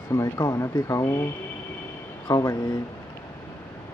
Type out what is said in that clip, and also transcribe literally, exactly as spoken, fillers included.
สมัยก่อนนะที่เขา เข้าไป